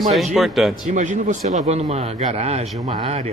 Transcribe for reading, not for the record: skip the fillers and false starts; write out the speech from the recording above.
Isso é importante. Imagina você lavando uma garagem, uma área.